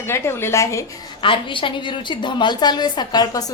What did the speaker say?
सगळं ठेवलेलं आहे. आरविश आणि विरूची धमाल चालू आहे सकाळपासून.